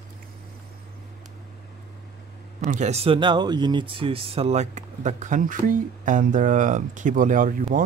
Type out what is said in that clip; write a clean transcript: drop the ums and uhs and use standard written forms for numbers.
Okay, so now you need to select the country and the keyboard layout you want.